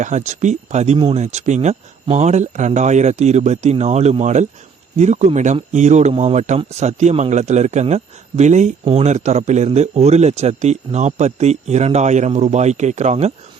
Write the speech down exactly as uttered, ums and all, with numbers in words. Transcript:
HP பதிமூணு ஹெச்பிங்க. Model ரெண்டாயிரத்தி இருபத்தி நாலு மாடல். இருக்கும் இடம் ஈரோடு மாவட்டம் சத்தியமங்கலத்தில் இருக்குங்க. விலை ஓனர் தரப்பிலிருந்து ஒரு லட்சத்தி நாற்பத்தி இரண்டாயிரம் ரூபாய் கேட்குறாங்க.